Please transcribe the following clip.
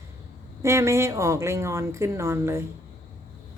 แม่ไม่ให้ออกเลยงอนขึ้นนอนเลย